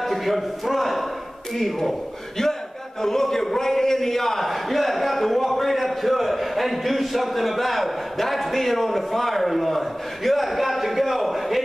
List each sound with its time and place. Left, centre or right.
0.0 s a man's voice: centre